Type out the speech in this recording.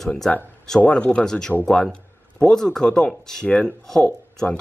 存在。手腕的部分是球关，脖子可动前后转。